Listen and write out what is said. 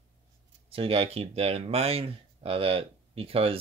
So you gotta keep that in mind, that because